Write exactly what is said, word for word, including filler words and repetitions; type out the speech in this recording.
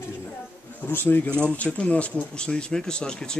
Ռուսների գնալուց հետո նրանց կորպուսներից մեկը սարքեցին։